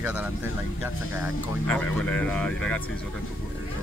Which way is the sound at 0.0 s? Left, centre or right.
Centre.